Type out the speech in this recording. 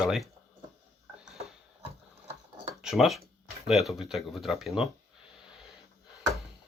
Dalej. Trzymasz? No ja to tego wydrapię, no.